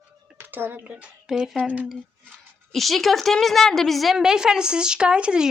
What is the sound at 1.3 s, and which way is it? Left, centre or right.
Speech, centre.